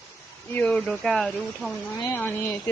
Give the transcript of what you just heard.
यो ढोकाहरू उठाउने अनि।